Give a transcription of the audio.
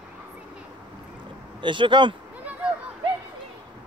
Ishu, come.